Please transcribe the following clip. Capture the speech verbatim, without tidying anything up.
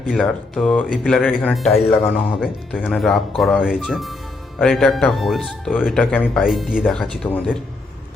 Pillar, তো এই পিলারের এখানে টাইল লাগানো হবে, তো এখানে রাব করা হয়েছে। আর এটা একটা হোলস, তো এটাকে আমি পাইপ দিয়ে দেখাচ্ছি তোমাদের।